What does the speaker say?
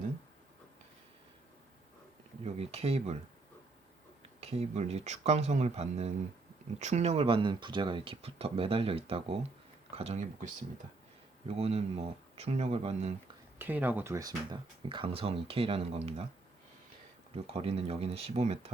여기 케이블 이 축강성을 받는, 축력을 받는 부재가 이렇게 붙어 매달려 있다고 가정해 보겠습니다. 요거는 뭐 축력을 받는 K라고 두겠습니다. 강성이 K라는 겁니다. 그리고 거리는 여기는 15m,